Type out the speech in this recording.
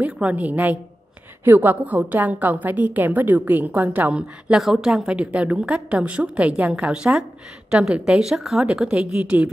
Omicron hiện nay. Hiệu quả của khẩu trang còn phải đi kèm với điều kiện quan trọng là khẩu trang phải được đeo đúng cách trong suốt thời gian khảo sát. Trong thực tế rất khó để có thể duy trì.